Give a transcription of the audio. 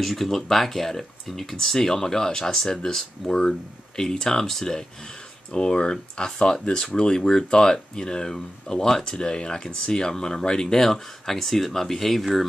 You can look back at it and you can see, oh my gosh, I said this word 80 times today, or I thought this really weird thought, a lot today, and I can see when I'm writing down, I can see that my behavior,